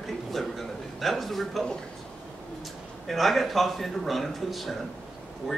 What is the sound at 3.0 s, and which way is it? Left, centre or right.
Speech, centre.